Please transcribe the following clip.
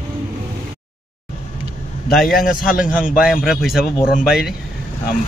दायो आङो साहा लोंखांबाय, ओमफ्राय फैसाबो बरनबाय।